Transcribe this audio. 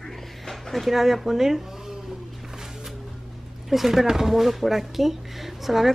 Aquí la voy a poner. Yo siempre la acomodo por aquí. Se la voy a